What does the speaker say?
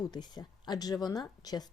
Адже вона частина.